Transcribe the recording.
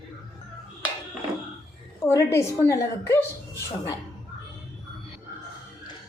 1 teaspoon அளவுக்கு sugar.